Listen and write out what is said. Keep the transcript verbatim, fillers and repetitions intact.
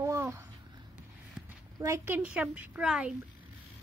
Like and subscribe.